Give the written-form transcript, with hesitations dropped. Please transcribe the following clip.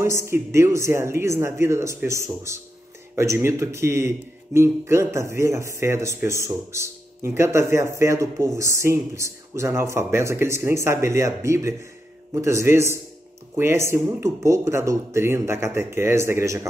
Que Deus realiza na vida das pessoas. Eu admito que me encanta ver a fé das pessoas. Me encanta ver a fé do povo simples, os analfabetos, aqueles que nem sabem ler a Bíblia, muitas vezes conhecem muito pouco da doutrina, da catequese da Igreja